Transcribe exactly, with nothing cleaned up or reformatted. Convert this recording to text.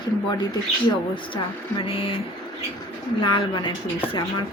বডিতে কি অবস্থা, মানে লাল বানায় ফেলছে আমার।